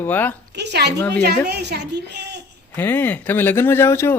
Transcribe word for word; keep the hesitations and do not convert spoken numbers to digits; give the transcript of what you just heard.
વાહ. કે શાદી में એમાં બી जा रहे हैं, શાદી में. હે, તમે લગ્નમાં જાઓ છો?